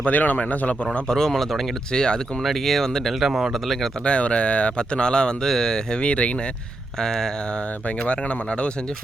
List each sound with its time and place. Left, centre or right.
0.1 s speech: left
1.0 s speech: centre
1.9 s speech: centre
2.4 s speech: centre
3.3 s speech: centre
4.0 s speech: left
7.0 s speech: centre
7.9 s speech: left